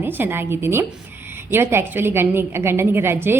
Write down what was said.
ಚೆನ್ನಾಗಿದ್ದೀನಿ. ಇವತ್ತು ಆ್ಯಕ್ಚುಲಿ ಗಂಡನಿಗೆ ರಜೆ.